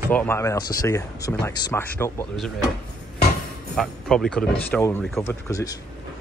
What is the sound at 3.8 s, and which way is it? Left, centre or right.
Speech, centre.